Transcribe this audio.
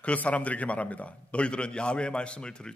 그 사람들에게 말합니다. 너희들은 야훼의 말씀을 들을.